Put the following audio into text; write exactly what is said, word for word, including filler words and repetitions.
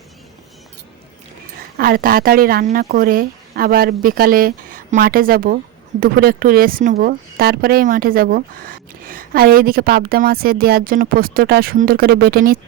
আর তাড়াতাড়ি রান্না করে আবার বিকালে মাঠে যাব, দুপুরে একটু রেস্ট নেবো, তারপরেই মাঠে যাব। আর এইদিকে পাবদা মাছে দেওয়ার জন্য পোস্তটা সুন্দর করে বেটে নিচ্ছি।